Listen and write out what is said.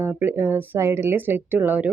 സൈഡിൽ സ്ലിറ്റുള്ള ഒരു.